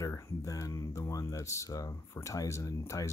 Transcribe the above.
Than the one that's for Tizen.